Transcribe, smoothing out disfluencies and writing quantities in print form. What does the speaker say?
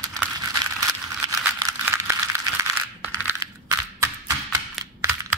(no speech)